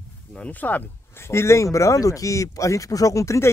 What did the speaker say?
Nós não sabemos. E lembrando que a gente puxou com 30.